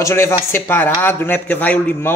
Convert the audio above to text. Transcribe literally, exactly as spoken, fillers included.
Pode levar separado, né? Porque vai o limão.